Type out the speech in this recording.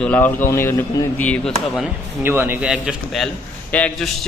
झोला अड्काउने गर्ने पनि दिएको छ भने यो भनेको एक्जस्ट भ्याल्भ। यो एक्जस्ट।